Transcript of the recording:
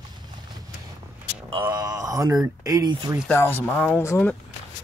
183,000 miles on it.